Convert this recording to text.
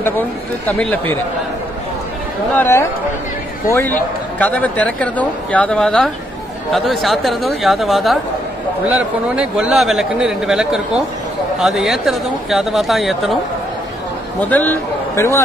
மண்டபம்னு தமிழ்ல பேரு. உள்ளார கோயில் கதவை திறக்கிறதும் யாதவாதான், கதவை சாத்துறதும் யாதவாதான். உள்ளார போனோடனே கொல்லா விளக்குன்னு 2 விளக்கு இருக்கும். அது ஏத்துறதும் யாதவா தான் ஏத்தணும். முதல் பெருமாள்.